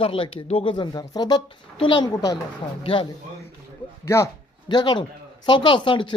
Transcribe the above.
धरला की दोघं जण धरा. श्रद्धा, तू लांब कुठं आल्या? हां, घ्या आले, घ्या घ्या काढून सावकाश सांडचे.